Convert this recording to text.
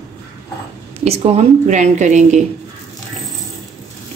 इसको हम ग्राइंड करेंगे।